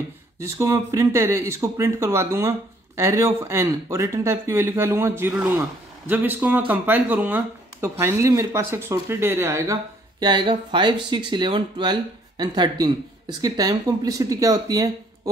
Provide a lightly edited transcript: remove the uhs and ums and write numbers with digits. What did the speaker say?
जिसको मैं print array, इसको प्रिंट करवा दूंगा array of N, और रिटर्न टाइप की वैल्यू क्या लूंगा, 0 लूंगा। जब इसको मैं कंपाइल करूंगा तो फाइनली मेरे पास एक सॉर्टेड एरे आएगा। क्या आएगा, 5 6 11 12 एंड 13। इसकी टाइम कॉम्प्लेक्सिटी क्या होती है?